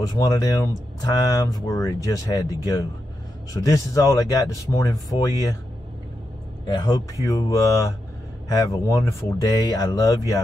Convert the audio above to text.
Was one of them times where it just had to go. So this is all I got this morning for you. I hope you have a wonderful day. I love you. I